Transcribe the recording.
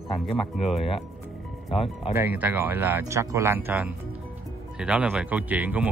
Thành cái mặt người á. Đó, ở đây người ta gọi là Jack-o'-lantern. Thì đó là về câu chuyện của một.